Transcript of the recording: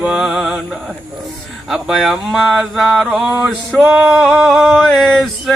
বানায়। আব্বাই আম্মা যারো।